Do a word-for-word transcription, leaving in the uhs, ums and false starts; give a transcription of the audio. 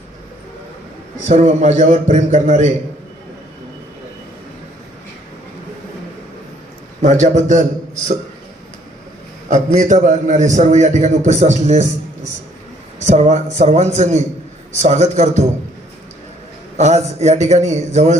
सर्व माझ्यावर प्रेम करणारे, माझ्याबद्दल स आत्मीयता बाळगणारे सर्व या ठिकाणी उपस्थित असलेले सर्वा सर्वांचं मी स्वागत करतो. आज या ठिकाणी जवळ.